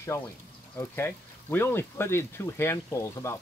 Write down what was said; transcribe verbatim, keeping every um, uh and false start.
Showing, okay? We only put in two handfuls about.